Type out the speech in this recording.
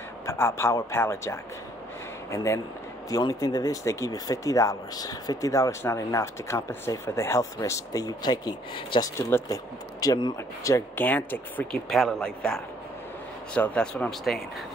power pallet jack. And then the only thing that is, they give you $50. $50 is not enough to compensate for the health risk that you're taking just to lift a gigantic freaking pallet like that. So that's what I'm saying.